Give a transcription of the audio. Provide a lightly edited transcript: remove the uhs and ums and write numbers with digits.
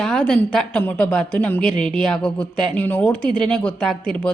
ಆದಂಥ ಟೊಮೊಟೊ ಬಾತು ನಮಗೆ ರೆಡಿ ಆಗೋಗುತ್ತೆ. ನೀವು ನೋಡ್ತಿದ್ರೇ ಗೊತ್ತಾಗ್ತಿರ್ಬೋದು.